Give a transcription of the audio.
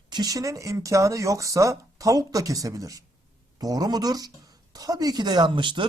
Kişinin imkanı yoksa tavuk da kesebilir. Doğru mudur? Tabii ki de yanlıştır.